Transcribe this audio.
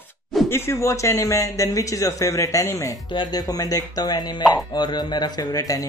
If you watch anime then which is your favourite anime? तो यार देखो, मैं देखता हूँ एनिमे और मेरा फेवरेट एनिमे।